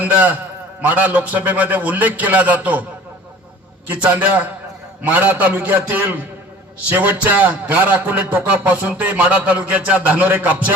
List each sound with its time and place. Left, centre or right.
0.0 s a man's voice: right
3.8 s a man's voice: right